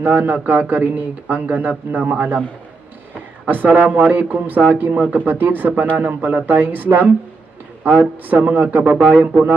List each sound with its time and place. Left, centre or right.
0.0 s speech: right
3.4 s speech: right
5.2 s speech: right
8.5 s speech: right